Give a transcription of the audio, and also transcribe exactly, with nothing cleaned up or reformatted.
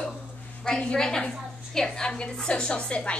Right, right now. Here, I'm gonna, so she'll sit by.